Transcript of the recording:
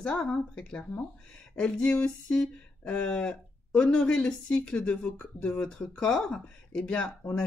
Hein, très clairement. Elle dit aussi honorer le cycle de votre corps. Eh bien, on a